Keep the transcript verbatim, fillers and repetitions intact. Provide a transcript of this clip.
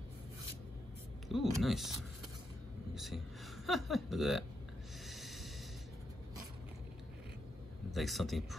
Ooh, nice. Let me see. Look at that. It's like something.